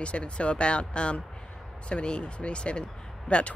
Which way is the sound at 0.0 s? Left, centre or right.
Left.